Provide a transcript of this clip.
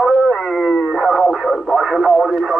Et ça fonctionne. Bon, je vais pas rouler sur